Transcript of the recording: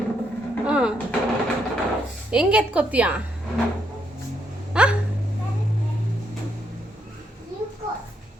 ಹಾಂ, ಹೆಂಗೆ ಎತ್ಕೋತೀಯ? ಹಾಂ.